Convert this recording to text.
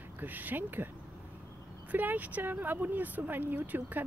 Geschenke. Vielleicht abonnierst du meinen YouTube-Kanal.